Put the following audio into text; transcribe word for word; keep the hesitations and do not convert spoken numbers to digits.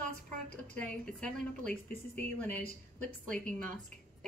Last product of today, but certainly not the least, this is the Laneige Lip Sleeping Mask.